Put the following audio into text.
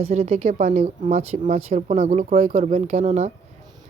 Hatchery থেকে মাছের পোনাগুলো ক্রয় করবেন, কেননা।